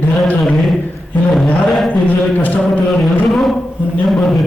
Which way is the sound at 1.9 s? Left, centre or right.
Left.